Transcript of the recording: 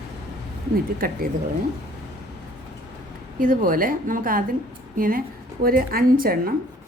എന്നിട്ട് കട്ട് ചെയ്ത് കളയാം. ഇതുപോലെ നമുക്കാദ്യം ഇങ്ങനെ ഒരു 5 എണ്ണം.